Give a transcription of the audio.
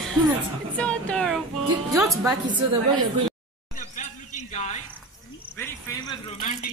It's so adorable. Do you want to back it so that when you're going? The best looking guy, very famous romantic.